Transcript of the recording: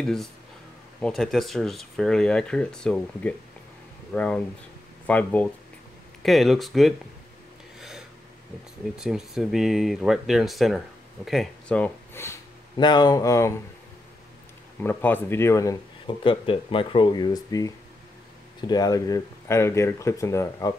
This multitester is fairly accurate, so we get around 5 volts. Okay, it looks good. It seems to be right there in center. Okay, so now I'm gonna pause the video and then hook up that micro USB to the alligator clips in the